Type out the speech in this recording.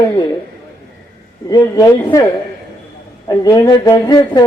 पाहिजे. जे द्यायचं आणि देणं गरजेचं.